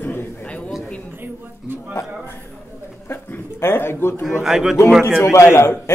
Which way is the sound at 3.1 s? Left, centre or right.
Left.